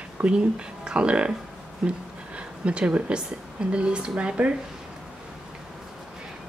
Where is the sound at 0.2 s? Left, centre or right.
Right.